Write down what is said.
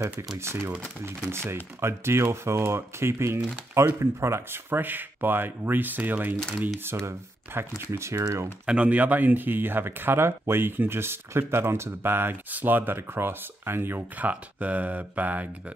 Perfectly sealed, as you can see. Ideal for keeping open products fresh by resealing any sort of package material. And on the other end here, you have a cutter where you can just clip that onto the bag, slide that across, and you'll cut the bag.